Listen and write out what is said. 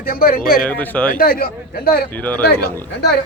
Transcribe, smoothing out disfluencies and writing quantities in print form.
ഏകദേശമായി. 2000. തീരാറായി വള്ളങ്ങൾ. 2000.